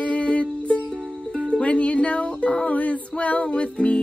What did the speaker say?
When you know all is well with me.